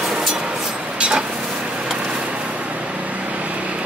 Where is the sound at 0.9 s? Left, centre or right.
Right.